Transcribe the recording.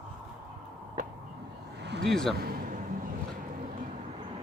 Dizem.